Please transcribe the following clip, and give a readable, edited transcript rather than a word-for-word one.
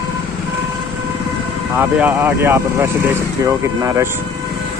आगे आप रश देख सकते हो कितना रश।